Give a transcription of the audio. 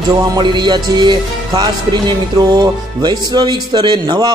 જોવા મળી રહ્યા છે. ખાસ કરીને મિત્રો, વૈશ્વિક સ્તરે નવા